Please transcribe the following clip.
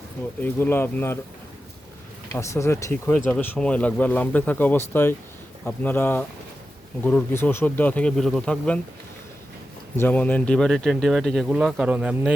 তো এগুলো আপনার আস্তে আস্তে ঠিক হয়ে যাবে, সময় লাগবে। আর লাম্পে থাকা অবস্থায় আপনারা গরুর কিছু ওষুধ দেওয়া থেকে বিরত থাকবেন, যেমন অ্যান্টিবায়োটিক এগুলা, কারণ এমনি।